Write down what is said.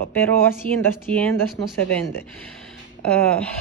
Pero así en las tiendas no se vende.